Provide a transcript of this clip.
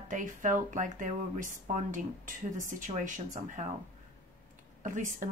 They felt like they were responding to the situation somehow, at least in